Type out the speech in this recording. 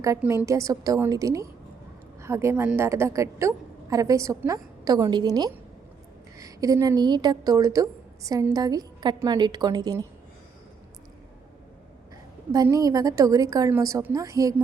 Cut ಮೆಂತ್ಯ ಸೊಪ್ಪು ತೊಗೊಂಡಿದ್ದೀನಿ, ಹಾಗೆ ಒಂದು ಅರ್ಧ ಕಟ್ಟು ಅರವೆ ಸೊಪ್ಪನ್ನ ತೊಗೊಂಡಿದ್ದೀನಿ. ಇದನ್ನು ನೀಟಾಗಿ ತೊಳೆದು ಸಣ್ಣದಾಗಿ ಕಟ್ ಮಾಡಿ ಇಟ್ಕೊಂಡಿದ್ದೀನಿ. ಬನ್ನಿ ಇವಾಗ ತೊಗರಿಕಾಳು ಮೊಸೊಪ್ಪನ್ನ ಹೇಗೆ.